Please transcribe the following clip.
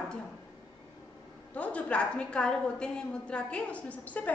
माध्यम। तो जो प्राथमिक कार्य होते हैं मुद्रा के, उसमें सबसे पहले।